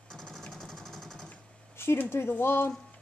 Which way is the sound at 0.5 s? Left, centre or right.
Centre.